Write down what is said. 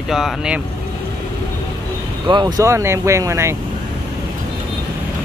Cho anh em. Có một số anh em quen ngoài này.